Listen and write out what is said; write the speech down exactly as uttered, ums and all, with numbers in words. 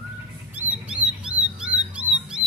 (no speech)